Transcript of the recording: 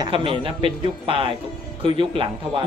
เขมรนะเป็นยุคปลายคือยุคหลังทวาร